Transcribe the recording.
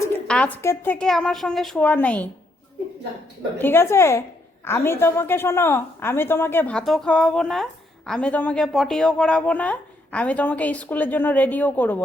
আজকের থেকে আমার সঙ্গে শোয়া নেই, ঠিক আছে? আমি তোমাকে শোনো, আমি তোমাকে ভাতও খাওয়াবো না, আমি তোমাকে পটিও করাবো না, আমি তোমাকে স্কুলের জন্য রেডিও করব।